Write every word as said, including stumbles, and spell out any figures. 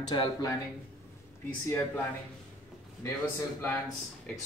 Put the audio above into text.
Planning, P C I planning, never sell plans,